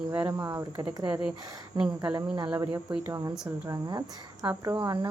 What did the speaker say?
வேறம்மா, அவர் கிடக்குறாரு, நீங்கள் கிளம்பி நல்லபடியாக போயிட்டு வாங்கன்னு சொல்கிறாங்க. அப்புறம் அண்ணன்.